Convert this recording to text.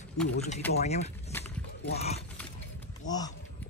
Ui ôi, rô phi to anh em ơi. Wow. Wow.